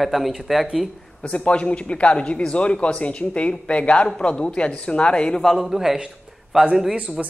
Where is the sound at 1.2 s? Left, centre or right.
Left.